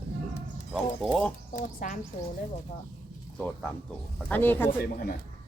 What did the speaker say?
สองตัว โตดสามตัวเลยบ่พ่อ โตดสามตัว อันนี้คัน โตดเต็มขนาด